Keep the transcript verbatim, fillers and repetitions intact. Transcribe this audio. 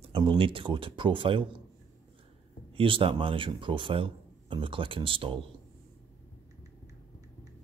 And we'll need to go to Profile. Here's that management profile, and we click Install.